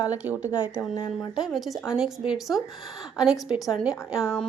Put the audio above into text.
చాలా క్యూట్గా అయితే ఉన్నాయన్నమాట. ఇవి వచ్చేసి అనెక్స్ బీడ్స్ అండి.